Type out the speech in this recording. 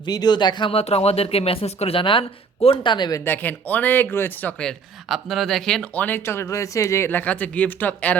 Video দেখা মাত্র আমাদেরকে মেসেজ করে জানান কোনটা নেবেন। দেখেন অনেক রয়েছে চকলেট, আপনারা দেখেন অনেক চকলেট রয়েছে, যে লেখা আছে গিফট অফ।